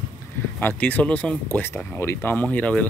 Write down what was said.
Aquí solo son cuestas. Ahorita vamos a ir a ver.